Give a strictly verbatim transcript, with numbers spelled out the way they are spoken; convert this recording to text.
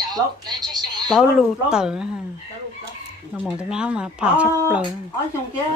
Bao lưu tờ ha. Nó một cái máu mà phá sắp lời.